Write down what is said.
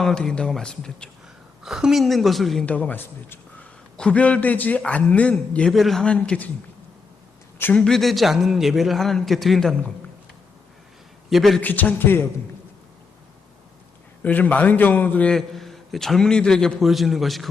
드린다고 말씀드렸죠. 흠 있는 것을 드린다고 말씀드렸죠. 구별되지 않는 예배를 하나님께 드립니다. 준비되지 않는 예배를 하나님께 드린다는 겁니다. 예배를 귀찮게 여깁니다. 요즘 많은 경우들의 젊은이들에게 보여지는 것이.